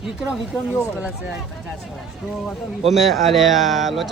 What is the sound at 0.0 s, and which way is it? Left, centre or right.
A man's voice, centre.